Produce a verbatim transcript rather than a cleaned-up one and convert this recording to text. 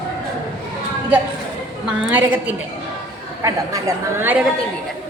ഇത് നാരകത്തിന്റെ കണ്ടോ, നല്ല നാരകത്തിന്റെ ഇല.